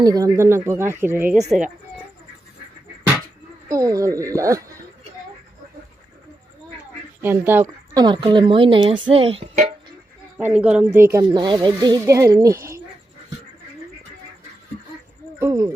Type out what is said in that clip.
পানি গরম দান গাখীর হয়ে গেছে গা। আল্লাহ। এনতা আমার কলে ময়নাই আছে, পানি গরম দিই কাম নাই, এবার দেখি দেহারিনি।